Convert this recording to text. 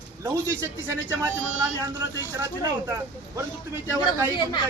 लहुजी शक्ती सेनेच्या माध्यमातून आम्ही आंदोलनाचा इशारा दिला होता, परंतु तुम्ही त्यावर काही भूमिका.